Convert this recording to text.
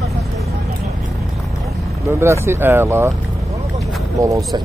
Nömrəsi əla. 018.